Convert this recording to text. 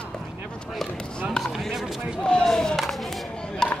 I never played with.